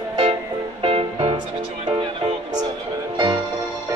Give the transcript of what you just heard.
Let's have a giant piano organ solo in it.